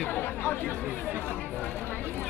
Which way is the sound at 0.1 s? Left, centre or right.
Left.